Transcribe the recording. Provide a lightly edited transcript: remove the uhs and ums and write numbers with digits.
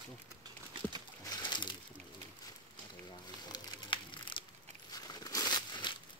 Ito. Hindi sa may ano. Kaya.